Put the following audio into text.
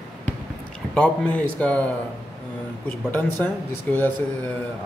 Top में इसका कुछ बटन्स हैं जिसकी वजह से।